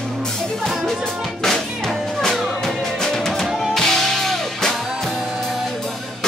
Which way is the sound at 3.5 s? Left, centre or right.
Centre.